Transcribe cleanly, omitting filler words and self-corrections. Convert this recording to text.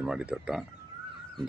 மாடி தோட்டம். இந்த